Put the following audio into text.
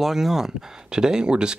Logging on. Today we're